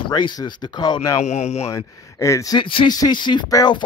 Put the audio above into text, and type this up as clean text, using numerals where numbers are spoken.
Racist to call 911, and she fell for